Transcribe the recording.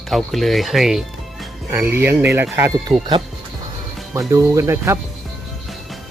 เขาก็เลยให้ เลี้ยงในราคาถูกๆครับ มาดูกันนะครับ